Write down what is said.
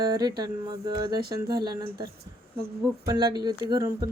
Return मग दर्शन झाल्यानंतर. मग भूक पण लागली होती, घरून पण.